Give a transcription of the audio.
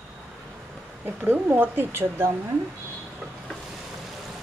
ఇప్పుడు మూత తీసి చూద్దాము.